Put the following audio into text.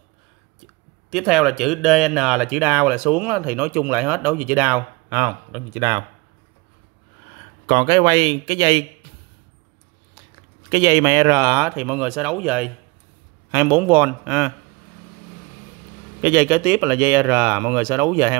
Tiếp theo là chữ DN là chữ down là xuống đó, thì nói chung lại hết đấu về chữ down, không, đấu về chữ down. Còn cái dây mà R thì mọi người sẽ đấu về 24V ha. Cái dây kế tiếp là dây R, mọi người sẽ đấu về.